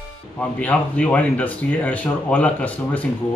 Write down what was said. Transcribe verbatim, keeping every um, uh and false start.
On behalf of the oil industry, I assure all our customers in Goa.